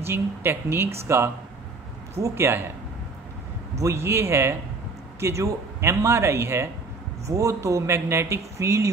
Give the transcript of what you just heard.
Techniques का वो क्या है? वो ये है कि जो MRI है वो तो मैग्नेटिक फील्ड।